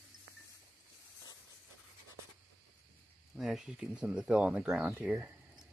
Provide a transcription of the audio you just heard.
There, she's getting some of the fill on the ground here.